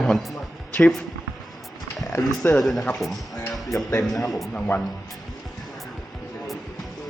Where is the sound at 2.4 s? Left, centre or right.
Left.